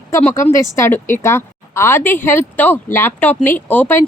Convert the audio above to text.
ముఖం వేస్తాడు. ఇక ఆది హెల్ప్తో ల్యాప్టాప్ని ఓపెన్.